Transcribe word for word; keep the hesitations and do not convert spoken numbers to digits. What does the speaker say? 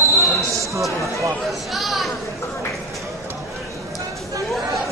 Don't screw up on the clock.